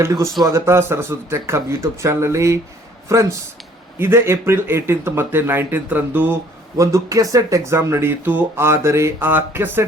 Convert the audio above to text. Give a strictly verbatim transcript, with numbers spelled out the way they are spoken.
ಎಲ್ರಿಗೂ ಸ್ವಾಗತ Saraswati tech hub YouTube channel ಅಲ್ಲಿ. ಫ್ರೆಂಡ್ಸ್, ಇದೇ ಏಪ್ರಿಲ್ ಏಯ್ಟೀನ್ತ್ ಮತ್ತೆ ನೈನ್ಟೀನ್ತ್ ರಂದು ಒಂದು ಕೆಸೆಟ್ ಎಕ್ಸಾಮ್ ನಡೆಯಿತು. ಆದರೆ ಆ ಕೆಸೆಟ್.